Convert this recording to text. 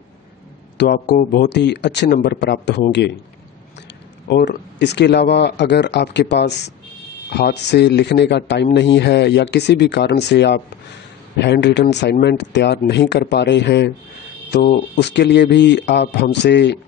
तो आपको बहुत ही अच्छे नंबर प्राप्त होंगे। और इसके अलावा अगर आपके पास हाथ से लिखने का टाइम नहीं है या किसी भी कारण से आप hand written assignment तैयार नहीं कर पा रहे हैं, तो उसके लिए भी आप हमसे।